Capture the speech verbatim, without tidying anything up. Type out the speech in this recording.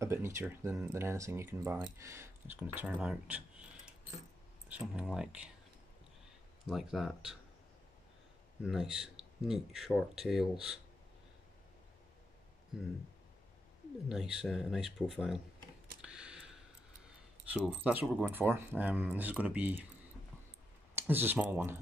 a bit neater than, than anything you can buy. It's going to turn out something like, like that. Nice, neat short tails. Mm. Nice, uh, a nice profile. So that's what we're going for. Um, this is going to be, this is a small one.